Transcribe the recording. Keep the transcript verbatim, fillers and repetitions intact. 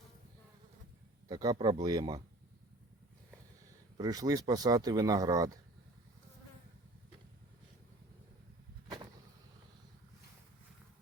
Така проблема. Прийшли спасати виноград.